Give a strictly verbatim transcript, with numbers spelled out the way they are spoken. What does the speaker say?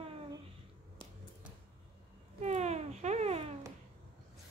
Hmm. Hmm.